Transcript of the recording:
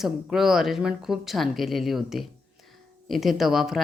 सगळं अरेंजमेंट खूप छान केलेली होती. इथे तवा फ्राय.